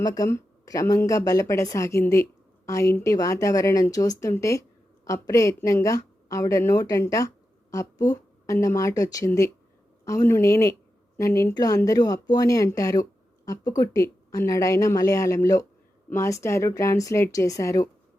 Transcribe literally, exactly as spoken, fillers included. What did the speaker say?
నమ్మకం క్రమంగా బలపడసాగింది. ఆ ఇంటి వాతావరణం చూస్తుంటే అప్రయత్నంగా ఆవిడ నోటంట అప్పు అన్న మాటొచ్చింది. అవును నేనే, నన్నింట్లో అందరూ అప్పు అనే అంటారు, అప్పుకుట్టి అన్నాడాయన మలయాళంలో. మాస్టారు ట్రాన్స్లేట్ చేశారు.